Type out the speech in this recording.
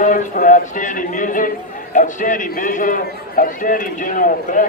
Awards for outstanding music, outstanding visual, outstanding general effects.